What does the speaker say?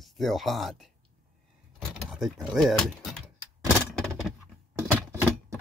Still hot. I'll take my lid.